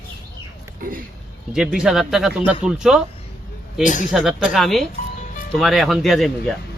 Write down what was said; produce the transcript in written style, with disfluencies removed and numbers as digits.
যে 20,000 টাকা তোমরা তুলছো, এই 20,000 টাকা আমি তোমার এখন দিয়া যাই গিয়া।